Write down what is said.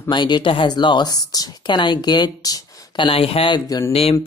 My data has lost. Can I have your name?